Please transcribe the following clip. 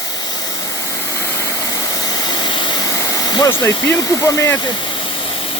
Можна і пінку помити.